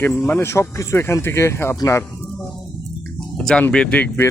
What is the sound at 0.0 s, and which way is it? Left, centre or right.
Speech, left.